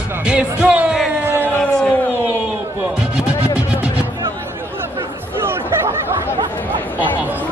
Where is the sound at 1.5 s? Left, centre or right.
Centre.